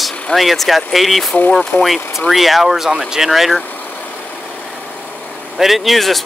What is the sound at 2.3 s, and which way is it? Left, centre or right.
Speech, centre.